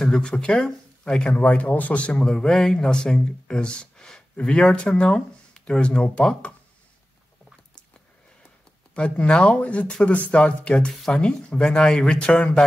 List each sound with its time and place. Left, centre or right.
0.0 s a man's voice: centre
2.3 s speech: centre
8.9 s speech: centre
10.9 s speech: centre